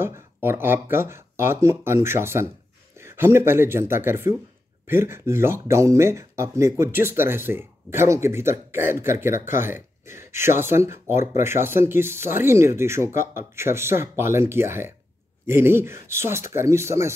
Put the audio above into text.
और आपका आत्म अनुशासन। हमने पहले जनता कर्फ्यू, फिर लॉकडाउन में अपने को जिस तरह से घरों के भीतर कैद करके रखा है, शासन और प्रशासन की सारी निर्देशों का अक्षरशः पालन किया है। यही नहीं, स्वास्थ्यकर्मी समय।